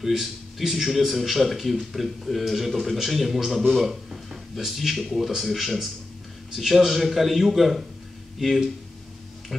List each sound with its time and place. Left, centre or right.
0.0 s speech: centre